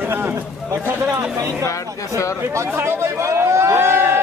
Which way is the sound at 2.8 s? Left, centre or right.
Right.